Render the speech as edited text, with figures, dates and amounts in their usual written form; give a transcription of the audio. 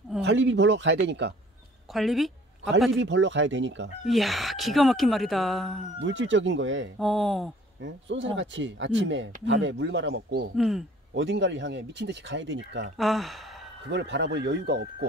관리비 벌러 가야 되니까. 관리비? 관리비 벌러 가야 되니까. 이야, 기가 막힌 말이다. 물질적인 거에 예? 쏜살같이 아침에 밤에 물 말아 먹고 어딘가를 향해 미친 듯이 가야 되니까. 아. 그걸 바라볼 여유가 없고.